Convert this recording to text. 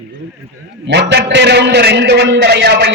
మొదటి రౌండ్ 250.